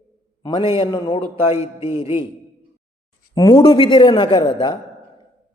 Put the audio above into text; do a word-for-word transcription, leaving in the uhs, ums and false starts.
ಮನೆಯನ್ನು ನೋಡುತ್ತಾ ಇದ್ದೀರಿ. ಮೂಡುಬಿದಿರೆ ನಗರದ.